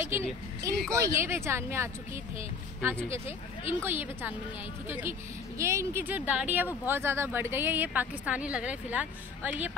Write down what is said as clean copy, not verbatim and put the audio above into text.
लेकिन इनको ये पहचान में आ चुके थे, इनको ये पहचान में नहीं आई थी क्योंकि ये इनकी जो दाढ़ी है वो बहुत ज़्यादा बढ़ गई है। ये पाकिस्तानी लग रहे हैं फिलहाल और ये।